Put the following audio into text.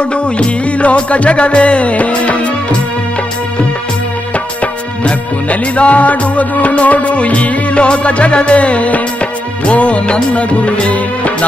ಈ ಲೋಕ ಜಗವೇ, ನಕ್ಕು ನಲಿದಾಡುವುದು ನೋಡು ಈ ಲೋಕ ಜಗವೇ. ಓ ನನ್ನ ಗುರುವೇ.